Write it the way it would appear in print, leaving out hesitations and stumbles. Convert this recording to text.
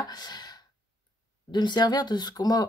De me servir de ce qu'on m'a